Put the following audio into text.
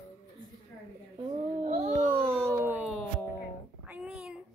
Oh. I mean.